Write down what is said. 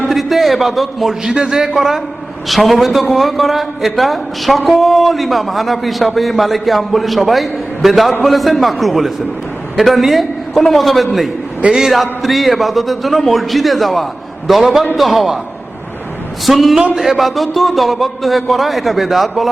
রাত্রিতে এবাদত মসজিদে যেয়ে করা, সমবেত করা, এটা সকল ইমাম হানাফি, শাফি, মালিকি, হাম্বলি সবাই বেদাত বলেছেন, মাকরু বলেছেন। এটা নিয়ে কোনো মতভেদ নেই। এই রাত্রি এবাদতের জন্য মসজিদে যাওয়া, দলবদ্ধ হওয়া, সুন্নত এবাদতও দলবদ্ধ হয়ে করা, এটা বেদাত বলা।